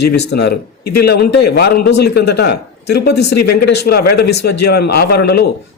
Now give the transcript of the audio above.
జీవిస్తున్నారు. ఇదిలా ఉంటే వారం రోజుల క్రిందట తిరుపతి శ్రీ వెంకటేశ్వర వేద విశ్వవిద్యాలయం ఆవరణలో